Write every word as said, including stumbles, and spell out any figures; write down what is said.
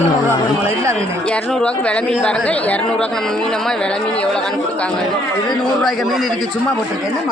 இரநூறுவாக்கு விலை மீன் பாருங்க. இரநூறுவாக்கு நம்ம மீனம்மா விலை மீன் எவ்வளோக்கான்னு கொடுக்காங்க. இது நூறு ரூபாய்க்கு மீன் இருக்கு, சும்மா போட்டிருக்கேன். என்ன?